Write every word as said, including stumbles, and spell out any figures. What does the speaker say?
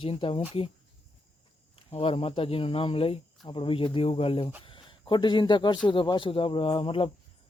ચિંતા મૂકી સવારે માતાજીનું નામ લઈ આપણે બીજો દી ઉગાડ લેવું. ખોટી ચિંતા કરશું તો પાછું તો આપણે મતલબ.